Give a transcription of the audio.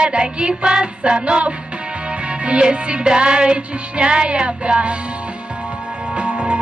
Таких пацанов есть всегда и Чечня, и Афган.